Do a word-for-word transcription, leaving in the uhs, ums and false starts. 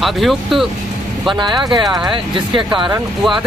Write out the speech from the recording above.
अभियुक्त बनाया गया है, जिसके कारण।